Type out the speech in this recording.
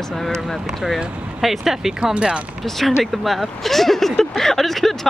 I've ever met, Victoria. Hey, Steffi, calm down. I'm just trying to make them laugh. I'm just gonna talk.